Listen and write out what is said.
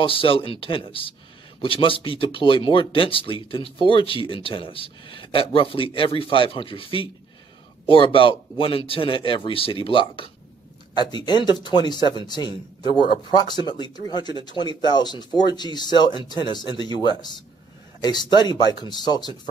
Cell antennas, which must be deployed more densely than 4G antennas, at roughly every 500 feet, or about one antenna every city block. At the end of 2017, there were approximately 320,000 4G cell antennas in the U.S. A study by consultant